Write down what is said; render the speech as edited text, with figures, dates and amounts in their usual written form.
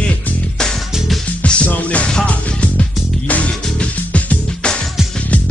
It's on and poppin'. Yeah.